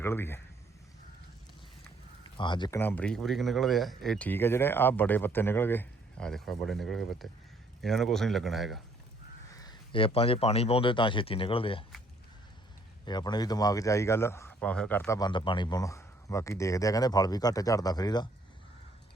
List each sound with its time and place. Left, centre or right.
0.0 s a man's voice: centre
2.2 s a man's voice: centre
9.5 s speech: centre
13.1 s a man's voice: centre